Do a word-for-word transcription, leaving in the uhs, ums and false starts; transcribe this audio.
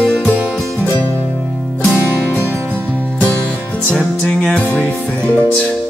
Attempting every fate.